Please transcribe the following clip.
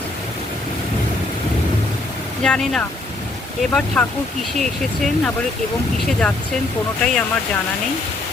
জানি না এবার ঠাকুর কিসে এসেছেন আবার এবং কিসে যাচ্ছেন, কোনোটাই আমার জানা নেই।